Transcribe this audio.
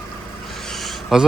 А.